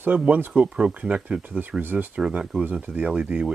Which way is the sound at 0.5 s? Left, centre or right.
Right.